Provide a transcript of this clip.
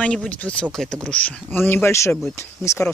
Она не будет высокая, эта груша. Он небольшой будет, низкорослый.